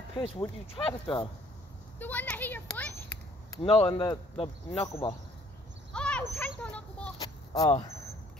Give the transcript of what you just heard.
Pitch would you try to throw? The one that hit your foot? No, and the knuckleball. Oh, I was trying to throw knuckleball. Oh.